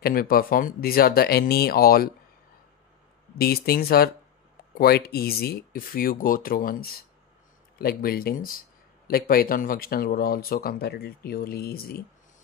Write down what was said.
Can be performed. These are the any, all. These things are quite easy if you go through once, like built-ins, like Python functional were also comparatively easy.